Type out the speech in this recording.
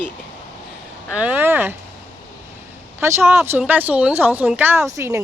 ถ้าชอบ 080 209 41